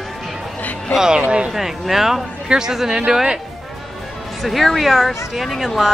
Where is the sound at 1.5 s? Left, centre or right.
Centre.